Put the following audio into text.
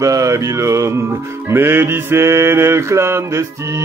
Babilón, me dicen el clandestino.